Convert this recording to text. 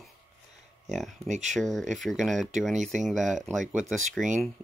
Yeah, make sure if you're gonna do anything that like with the screen,